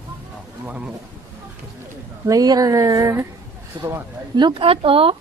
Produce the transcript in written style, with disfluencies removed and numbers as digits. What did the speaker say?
Later. Look at, oh.